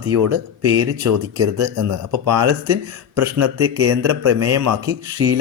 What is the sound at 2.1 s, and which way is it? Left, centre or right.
Speech, right.